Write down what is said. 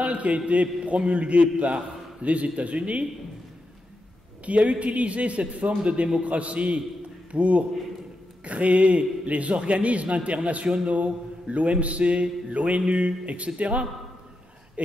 Qui a été promulguée par les États-Unis, qui a utilisé cette forme de démocratie pour créer les organismes internationaux, l'OMC, l'ONU, etc.